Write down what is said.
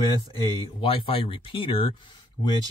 With a Wi-Fi repeater, which